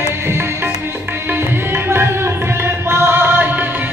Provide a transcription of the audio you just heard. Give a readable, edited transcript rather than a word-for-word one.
इश्क की मंजिल पाई।